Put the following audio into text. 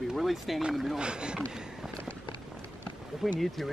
We're like standing in the middle. If we need to, we